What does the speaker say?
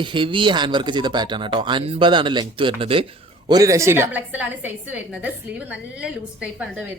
Heavy hand work ചെയ്ത pattern കേട്ടോ. 50 ആണ് ലെങ്ത് വരുന്നത്. ഒരു രക്ഷയില്ല. XL ആണ് സൈസ് വരുന്നത്. സ്ലീവ് നല്ല ലൂസ് ടൈപ്പ് ആണ്.